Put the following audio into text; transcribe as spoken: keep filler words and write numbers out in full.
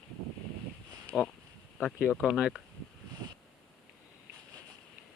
O, taki okonek.